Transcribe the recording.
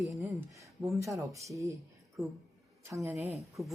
얘는 몸살 없이 그 작년에 그